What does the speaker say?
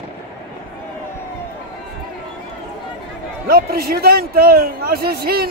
La presidenta asesina.